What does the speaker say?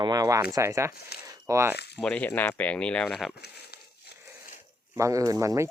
มาหว่านใส่ซะ เพราะว่าบ่ได้เฮ็ดนาแปลงนี้แล้วนะครับ บังเอิญมันไม่